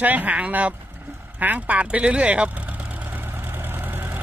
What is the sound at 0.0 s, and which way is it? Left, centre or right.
Speech, right.